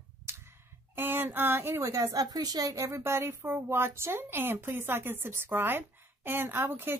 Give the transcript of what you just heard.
And anyway, guys, I appreciate everybody for watching, and please like and subscribe. And I will catch